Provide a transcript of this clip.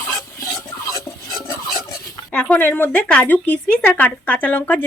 এখন এর মধ্যে কাজু, কিশমিশ আর কাঁচা লঙ্কার যে